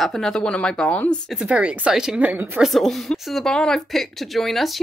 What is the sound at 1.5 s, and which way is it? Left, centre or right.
Speech, right.